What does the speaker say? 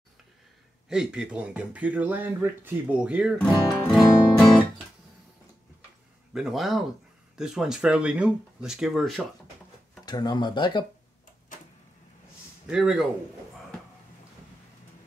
Hey people in computer land, Rick Thibeault here. Been a while. This one's fairly new. Let's give her a shot. Turn on my backup. Here we go.